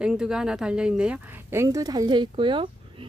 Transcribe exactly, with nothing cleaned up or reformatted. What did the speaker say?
앵두가 하나 달려 있네요. 앵두 달려 있고요.